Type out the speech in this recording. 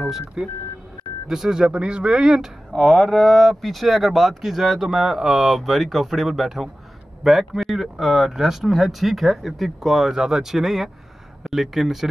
हो सकती है। This is Japanese variant. और पीछे अगर बात की जाए तो मैं वेरी कंफर्टेबल बैठा हूँ। बैक मेरी रेस्ट में है, ठीक है, इतनी ज़्यादा अच्छी नहीं है, लेकिन।